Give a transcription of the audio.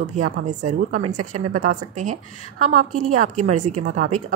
तो भी आप हमें ज़रूर कमेंट सेक्शन में बता सकते हैं। हम आपके लिए आपकी मर्ज़ी के मुताबिक।